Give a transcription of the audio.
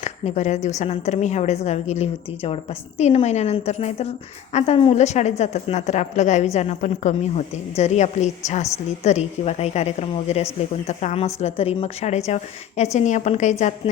आणि बऱ्याच दिवसानंतर मी ह्यावेळेस गावी गेली होती, जवळपास 3 महिन्यानंतर. नाही तर आता मुलं शाळेत जातात ना, तर आपलं गावी जाणं पण कमी होते. जरी आपली इच्छा असली तरी, किंवा काही कार्यक्रम वगैरे असले, कोणतं काम असलं तरी मग शाळेच्या याच्याने आपण काही जात नाही.